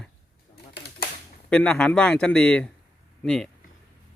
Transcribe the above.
เป็นอาหารว่างชั้นดี นี่